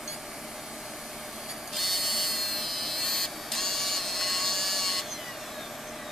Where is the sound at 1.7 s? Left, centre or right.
Centre.